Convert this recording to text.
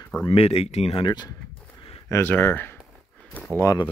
Or mid 1800s, as are a lot of the